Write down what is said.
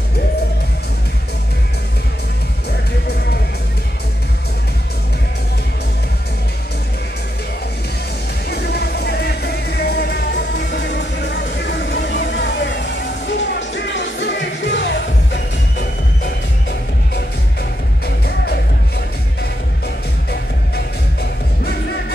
Right here now. Put your motherfucking hands up in the air right now. All the way to the house. Get ready for the fuck out there. 1, 2, 3, go!